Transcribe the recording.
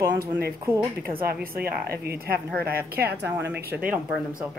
Bones when they've cooled, because obviously, if you haven't heard, I have cats. I want to make sure they don't burn themselves.